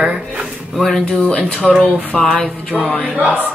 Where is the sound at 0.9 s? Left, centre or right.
Centre.